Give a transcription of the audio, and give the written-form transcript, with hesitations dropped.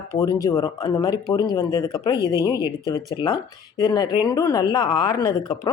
பொரிஞ்சு வரும். அந்த மாதிரி பொரிஞ்சு வந்ததுக்கப்புறம் இதையும் எடுத்து வச்சிடலாம். இது ரெண்டும் நல்லா ஆறுனதுக்கப்புறம்.